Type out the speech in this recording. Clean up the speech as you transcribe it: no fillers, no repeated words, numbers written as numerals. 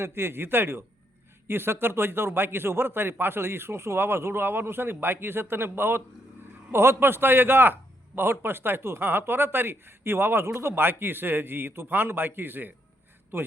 તે જીતાડ્યો. એ શક્કર તો હજી તારું બાકી છે. ઉભર, તારી પાછળ હજી શું શું વાવાઝોડું આવવાનું છે ને બાકી છે. તને બહોત બહોત પછતાએગા, બહોત પછતાય તું. હા હા, તો રે, તારી એ વાવાઝોડું તો બાકી છે, હજી તુફાન બાકી છે. તું.